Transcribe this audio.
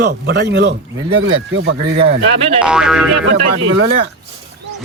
ભટાજી મેલો. મેલ દે કે લે, કયો પકડી રહ્યા? અમે નહીં પકડી રહ્યા ભટ્ટાજી. પાટ મેલો લે.